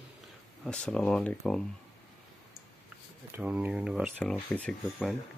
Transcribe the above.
আসসালামু আলাইকুম। এটা universal office equipment.